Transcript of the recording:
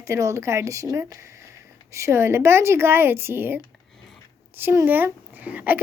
Oldu kardeşimin. Şöyle. Bence gayet iyi. Şimdi.